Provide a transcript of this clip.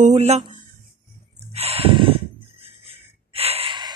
ولا.